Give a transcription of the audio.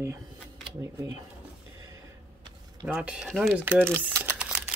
Lately. Not as good as.